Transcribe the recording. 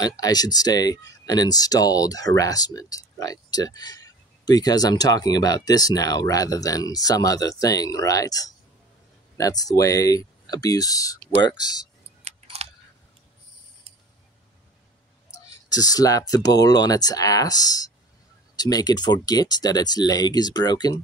I should say an installed harassment, right? Because I'm talking about this now rather than some other thing, right? That's the way abuse works. To slap the bull on its ass, to make it forget that its leg is broken.